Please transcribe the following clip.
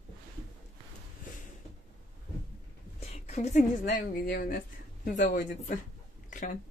Как будто не знаю, где у нас заводится кран.